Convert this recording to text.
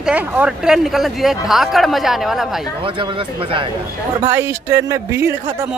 और ट्रेन निकलने दीजिए, धाकड़ मजा आने वाला भाई, बहुत जबरदस्त मजा आएगा। और भाई इस ट्रेन में भीड़ खत्म।